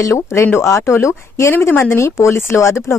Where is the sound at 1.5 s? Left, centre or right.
Left.